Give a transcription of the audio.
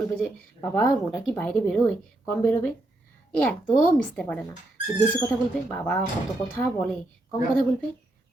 বলবে যে বাবা বউটা কি বাইরে বেরোয়, কম বেরোবে, এই একদম মিশতে পারে না। যদি বেশি কথা বলবে, বাবা কত কথা বলে, কম কথা বলবে।